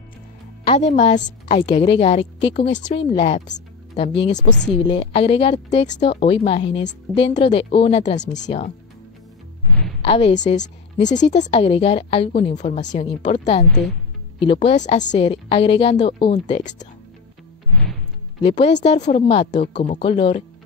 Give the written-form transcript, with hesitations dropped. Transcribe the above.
Además, hay que agregar que con Streamlabs también es posible agregar texto o imágenes dentro de una transmisión. A veces necesitas agregar alguna información importante y lo puedes hacer agregando un texto. Le puedes dar formato como color.